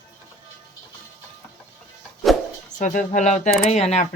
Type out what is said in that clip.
સતત હલાવતા રહી અને આપણે.